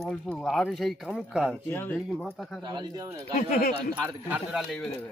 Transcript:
অল্প আর সেই কামুকা মাথা খারাপ। ঘাড় ধরা লেগে দেবে।